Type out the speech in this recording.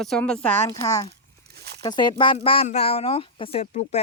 ผสมผสานค่ะ เกษตรบ้านบ้านเราเนาะเกษตรปลูกแบบ